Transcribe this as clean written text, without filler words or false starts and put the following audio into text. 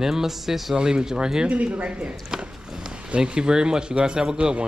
Nemesis. Should I leave it right here? You can leave it right there. Thank you very much. You guys have a good one.